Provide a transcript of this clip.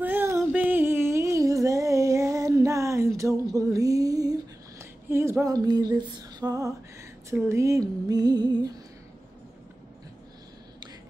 Will be easy, and I don't believe he's brought me this far to leave me.